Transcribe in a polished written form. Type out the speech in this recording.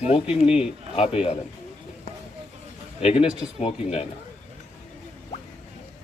స్మోకింగ్ని ఆపేయాలని, against smoking ఆయన.